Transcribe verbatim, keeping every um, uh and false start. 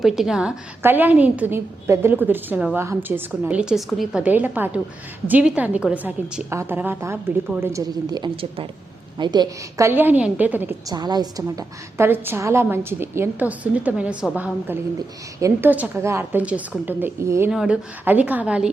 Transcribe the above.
పెట్టిన కళ్యాణిని పెద్దలు కుదిర్చిన వివాహం చేసుకున్న పెళ్లి చేసుకుని పదేళ్ల పాటు జీవితాన్ని కొనసాగించి ఆ తర్వాత విడిపోవడం జరిగింది అని చెప్పాడు. అయితే కళ్యాణి అంటే తనకి చాలా ఇష్టమట. తను చాలా మంచిది, ఎంతో సున్నితమైన స్వభావం కలిగింది, ఎంతో చక్కగా అర్థం చేసుకుంటుంది. ఏనాడు అది కావాలి.